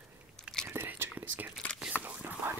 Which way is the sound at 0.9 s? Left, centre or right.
Right.